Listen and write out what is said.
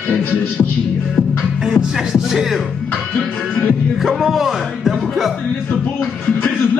And just chill. And just chill. Come on, double cup. This is.